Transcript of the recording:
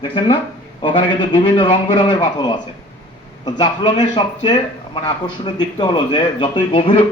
দেখছেন না? ওখানে কিন্তু বিভিন্ন রং বেরঙের পাথরও আছে। তো জাফলং এর সবচেয়ে মানে আকর্ষণীয় দিকটা হলো যে যতই গভীরে।